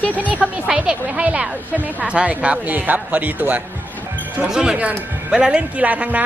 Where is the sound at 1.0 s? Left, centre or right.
Centre.